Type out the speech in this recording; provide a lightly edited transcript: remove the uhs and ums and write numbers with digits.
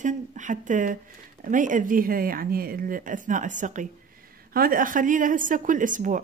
حتى ما يأذيها يعني أثناء السقي. هذا أخلي له هسه كل أسبوع.